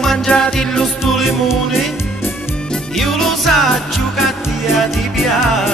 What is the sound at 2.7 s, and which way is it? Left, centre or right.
Music, centre.